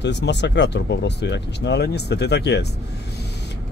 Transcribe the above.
To jest masakrator po prostu jakiś, no ale niestety tak jest.